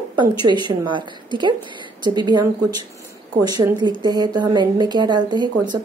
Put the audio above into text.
Punctuation mark, ठीक है। जब भी हम कुछ क्वेश्चन लिखते हैं तो हम एंड में क्या डालते हैं, कौन सा?